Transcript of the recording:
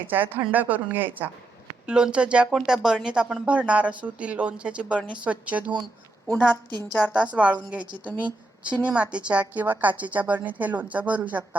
आहे, थंड करून घ्यायचा. लोणचं ज्या कोणत्या बरणीत आपण भरणार असू ती लोणच्याची बरणी स्वच्छ धुवून उन्हात 3-4 तास वाळून घ्यायची. तुम्ही चिनी मातीच्या किंवा काचेच्या बरणीत हे लोणचं भरू शकता.